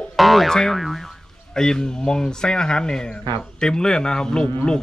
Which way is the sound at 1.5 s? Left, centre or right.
Centre.